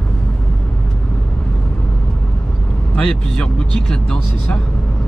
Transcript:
Ah, il y a plusieurs boutiques là-dedans, c'est ça?